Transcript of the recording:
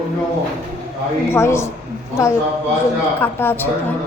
Voice কাটা আছে তাই।